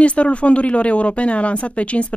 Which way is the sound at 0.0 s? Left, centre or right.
Left.